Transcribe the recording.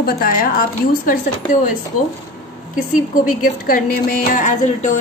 बताया, आप यूज़ कर सकते हो इसको किसी को भी गिफ्ट करने में या as a return.